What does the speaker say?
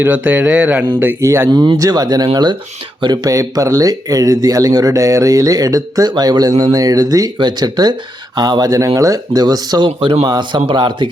27:2 ഈ 5 വചനങ്ങൾ ഒരു പേപ്പറിൽ എഴുതി അല്ലെങ്കിൽ ഒരു ഡയറിയിൽ എടുത്ത് ബൈബിളിൽ നിന്ന് എഴുതി വെച്ചിട്ട് ആ വചനങ്ങൾ ദിവസവും ഒരു മാസം പ്രാർത്ഥിക്കുക.